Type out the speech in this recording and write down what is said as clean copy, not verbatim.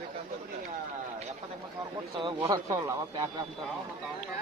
70-80 ಸಾವಿರ ಕೊಟ್ಟು ಓಡಾಡ್ತಾವಲ್ಲ ಅವ ಪ್ಯಾಕ್ ಅಂತ.